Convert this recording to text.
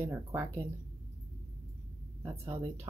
Or quacking. That's how they talk.